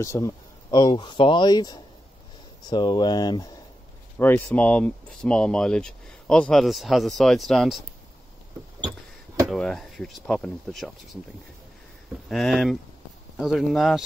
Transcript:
From 05, so very small mileage. Also has a side stand, so if you're just popping into the shops or something. Other than that,